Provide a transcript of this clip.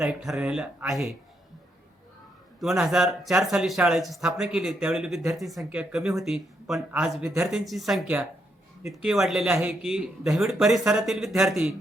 ठरलेलं आहे. 2004 साली शाळेची स्थापना केली, त्यावेळी विद्यार्थ्यांची संख्या कमी होती, पण आज विद्यार्थ्यांची संख्या इतकी वाढलेली आहे की दहिवडी परिसरातील विद्यार्थी.